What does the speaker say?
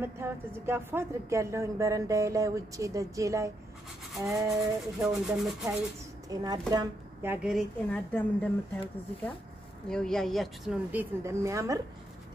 እንደምታዩት እዚህ ጋር ፏ አድርጌያለሁኝ በረንዳዬ ላይ፣ ውጪ ደጄ ላይ። ይኸው እንደምታዩት ጤና አዳም፣ የሀገሬ ጤና አዳም እንደምታዩት እዚህ ጋር ይኸው እያያችሁት ነው እንዴት እንደሚያምር።